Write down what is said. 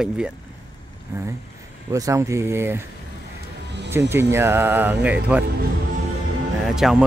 Bệnh viện. Đấy. Vừa xong thì chương trình nghệ thuật chào mừng.